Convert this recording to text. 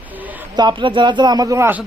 তো আপনারা যারা যারা আমাদের দোকানে আসার।